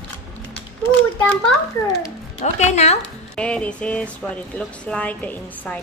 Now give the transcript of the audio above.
Ooh, the burger. Okay, now. Okay, this is what it looks like, the inside.